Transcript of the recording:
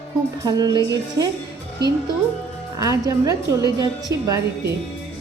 খুব ভালো লেগেছে। কিন্তু আজ আমরা চলে যাচ্ছি বাড়িতে।